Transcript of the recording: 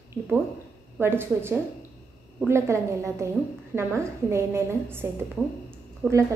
இப்போது வடித்து வச்ச உருளைக்கிழங்கு எல்லாத்தையும் நம்ம இந்த எண்ணெயில் சேர்த்துப்போம். உருளைக்கிழங்கு.